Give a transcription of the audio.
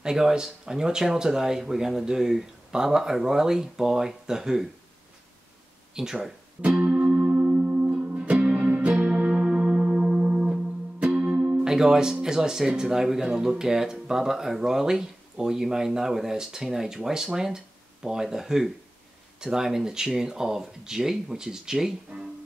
Hey guys, on your channel today we're going to do Baba O'Riley by The Who. Intro. Hey guys, as I said, today we're going to look at Baba O'Riley, or you may know it as Teenage Wasteland by The Who. Today I'm in the tune of G, which is G.